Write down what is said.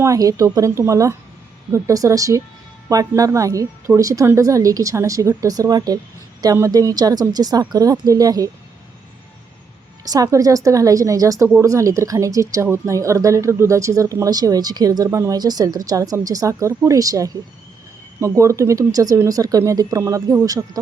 आहे तोपर्यंत तुम्हाला घट्टसर अशी वाटणार नाही. थोडीशी थंड झाली की छान अशी घट्टसर वाटेल. त्यामध्ये मी 4 चमचे साखर घातलेली आहे. साखर जास्त घालायची नाही, जास्त गोड झाली तर खाण्याची इच्छा होत नाही. अर्धा लिटर दुधाची जर तुम्हाला शेवयाची खीर जर बनवायची असेल तर 4 चमचे साखर पुरेशी आहे. मग गोड तुम्ही तुमच्या चवीनुसार कमी अधिक प्रमाणात घेऊ शकता.